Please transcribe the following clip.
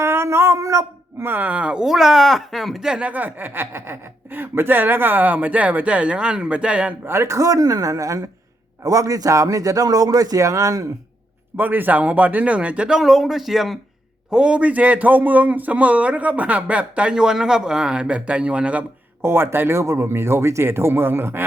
น้อมนบมา อูลา บ่ใจ้นะครับ บ่ใจ้นะครับ บ่ใจ้ บ่ใจ้อย่างอั้น บ่ใจ้อัน อันขึ้นนั่นน่ะ อันวรรคตี้สามนี่จะต้องลงด้วยเสียงอัน วรรคตี้สามของบาทตี้นึ่งเนี่ยจะต้องลงด้วยเสียงโทพิเศษโทเมืองเสมอนะครับ แบบไตยวนนะครับ แบบไตยวนนะครับ เพราะว่าไตลื้อเปิ้นบ่มีโทพิเศษโทเมืองเนาะ